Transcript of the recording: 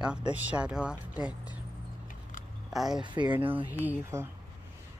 Of the shadow of death, I'll fear no evil.